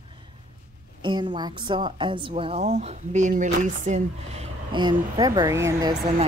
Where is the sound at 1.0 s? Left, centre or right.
Centre.